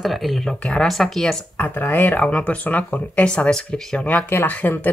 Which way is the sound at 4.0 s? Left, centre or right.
Centre.